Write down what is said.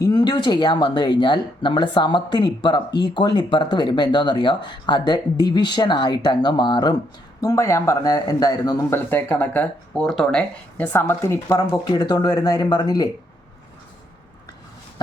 Into ചെയ്യാൻ വന്നു കഴിഞ്ഞാൽ നമ്മൾ സമത്തിനിപ്പുറം, ഈക്വലിനിപ്പുറത്ത് വരുമ്പോൾ എന്താണെന്നറിയോ? അത് ഡിവിഷനായിട്ടങ്ങ് മാറും. മുമ്പ് ഞാൻ പറഞ്ഞ എന്തായിരുന്നു മുമ്പിലത്തെ കണക്ക് ഓർത്തോണേ. ഞാൻ സമത്തിനിപ്പുറം പൊക്കിയെടുത്തോണ്ട് വരുന്ന കാര്യം പറഞ്ഞില്ലേ?